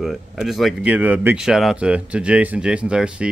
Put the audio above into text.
But I just like to give a big shout out to Jason, JasonzRC.